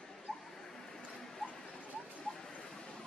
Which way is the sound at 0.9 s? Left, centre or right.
Centre.